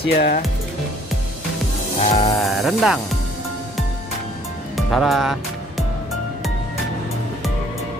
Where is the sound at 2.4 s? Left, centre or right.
Centre.